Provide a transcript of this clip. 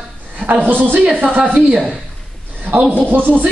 الخصوصية الثقافية أو الخصوصية.